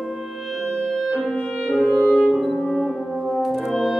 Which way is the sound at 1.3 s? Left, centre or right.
Centre.